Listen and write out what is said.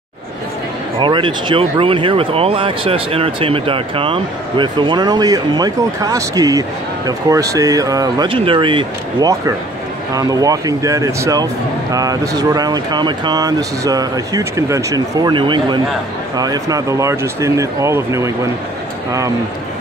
All right, it's Joe Bruin here with AllAccessEntertainment.com with the one and only Michael Koske, of course, a legendary walker on The Walking Dead itself. This is Rhode Island Comic Con. This is a huge convention for New England, if not the largest in all of New England.